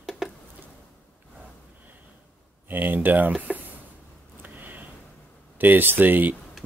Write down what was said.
And there's the